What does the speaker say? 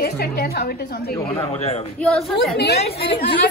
Taste and tell how it is on the video. You also tell me.